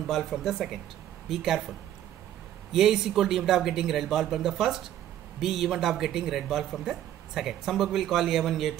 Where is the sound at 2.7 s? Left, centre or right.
Centre.